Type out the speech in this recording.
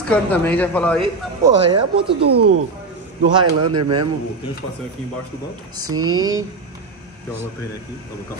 Piscando também, já falar, eita porra, é a moto do Highlander mesmo. Tem um espacinho aqui embaixo do banco. Sim. Tem uma lanterna aqui pra botar.